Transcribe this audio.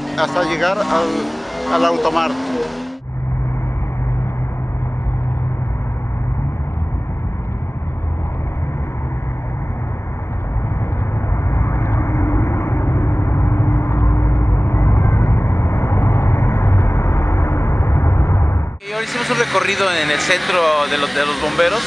Hasta llegar al Automart. Y ahora hicimos un recorrido en el centro de los bomberos.